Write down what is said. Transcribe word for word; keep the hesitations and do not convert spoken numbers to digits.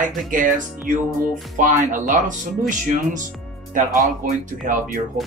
The guest, you will find a lot of solutions that are going to help your hotel.